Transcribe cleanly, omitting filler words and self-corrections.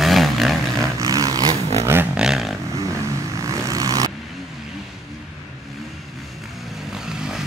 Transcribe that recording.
(no speech)